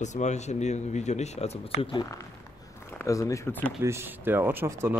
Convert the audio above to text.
Das mache ich in diesem Video nicht, also nicht bezüglich der Ortschaft, sondern